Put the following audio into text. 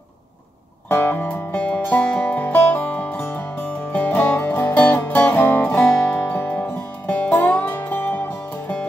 (no speech)